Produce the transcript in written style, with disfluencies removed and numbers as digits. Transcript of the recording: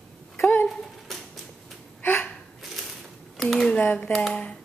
Come on. Do you love that?